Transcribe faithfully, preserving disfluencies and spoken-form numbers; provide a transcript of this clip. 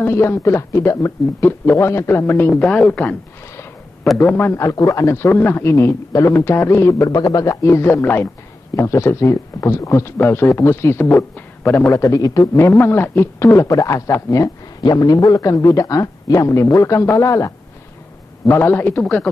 Yang telah tidak, orang yang telah meninggalkan pedoman Al-Quran dan Sunnah ini lalu mencari berbagai-bagai ism lain yang saya, saya pengusi sebut pada mula tadi itu, memanglah itulah pada asasnya yang menimbulkan bid'ah, yang menimbulkan dalalah. Dalalah itu bukan.